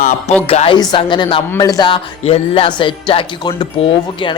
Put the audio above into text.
അപ്പോൾ ഗൈസ്, അങ്ങനെ നമ്മളിതാ എല്ലാം സെറ്റാക്കിക്കൊണ്ട് പോവുകയാണ്.